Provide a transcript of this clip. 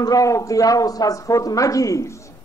را قیاس از خود مگیر.